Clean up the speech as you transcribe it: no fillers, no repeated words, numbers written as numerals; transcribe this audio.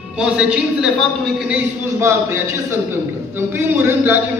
Consecințele faptului că nei slujba altuia, ce se întâmplă? În primul rând, dragii